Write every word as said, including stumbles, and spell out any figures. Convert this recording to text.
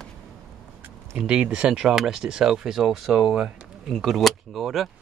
Indeed, the centre armrest itself is also uh, in good working order.